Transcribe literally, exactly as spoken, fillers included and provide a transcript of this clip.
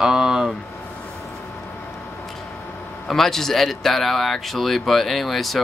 Um, I might just edit that out actually, but anyway, so.